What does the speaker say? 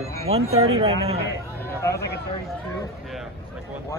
130 right now. That was like a 32. Yeah, like 1.